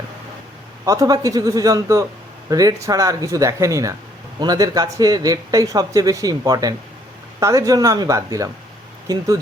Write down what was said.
অথবা কিছু কিছু জন তো রেট ছাড়া আর কিছু দেখেনই না, ওনাদের কাছে রেটটাই সবচেয়ে বেশি ইম্পর্ট্যান্ট, তাদের জন্য আমি বাদ দিলাম। কিন্তু।